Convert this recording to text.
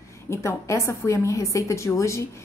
Então, essa foi a minha receita de hoje.